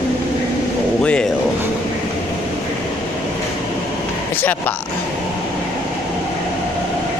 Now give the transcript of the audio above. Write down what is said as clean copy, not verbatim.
Well，178。